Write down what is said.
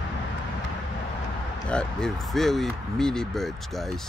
Yeah, they're very mini birds, guys.